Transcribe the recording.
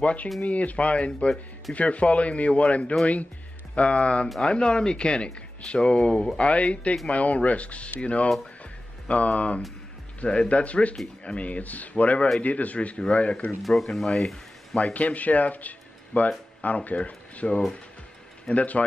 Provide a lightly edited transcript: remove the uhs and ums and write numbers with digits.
Watching me is fine, but if you're following me what I'm doing, I'm not a mechanic, so I take my own risks, you know. That's risky. I mean, it's whatever I did is risky, right? I could have broken my camshaft, but I don't care. So, and that's why.